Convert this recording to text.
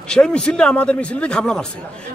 সেই মিছিলটা আমাদের মিছিল দিয়ে হামলা মারছে।